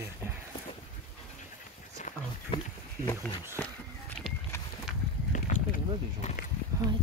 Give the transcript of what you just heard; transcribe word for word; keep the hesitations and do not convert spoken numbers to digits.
C'est un peu errance. Il y en a des gens. Ouais.